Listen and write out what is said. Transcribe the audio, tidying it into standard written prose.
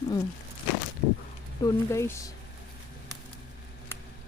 Doon, guys.